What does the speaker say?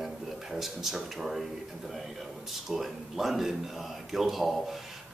The Paris Conservatory, and then I went to school in London, Guildhall.